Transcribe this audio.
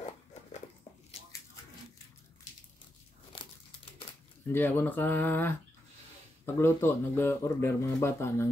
Hindi ako nakapagluto, nag-order mga bata ng